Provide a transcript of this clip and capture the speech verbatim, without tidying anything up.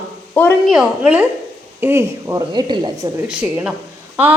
ഉറങ്ങിയോ നിങ്ങള്? ഏയ്, ഉറങ്ങിയിട്ടില്ല, ചെറിയ ക്ഷീണം. ആ.